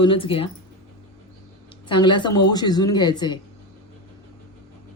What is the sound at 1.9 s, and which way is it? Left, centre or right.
Speech, centre.